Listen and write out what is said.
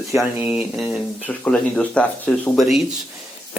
Specjalni przeszkoleni dostawcy z Uber Eats.